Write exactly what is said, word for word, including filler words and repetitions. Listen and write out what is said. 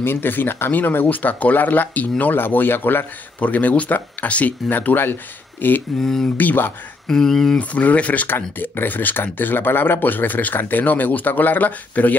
Fina. A mí no me gusta colarla y no la voy a colar porque me gusta así, natural, eh, viva, mm, refrescante. Refrescante es la palabra, pues refrescante. No me gusta colarla, pero ya.